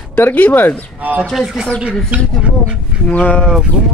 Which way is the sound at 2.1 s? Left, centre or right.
Right.